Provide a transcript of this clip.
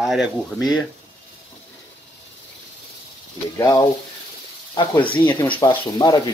Área gourmet. Legal. A cozinha tem um espaço maravilhoso.